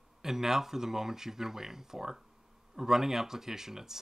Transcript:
And now for the moment you've been waiting for, running application itself.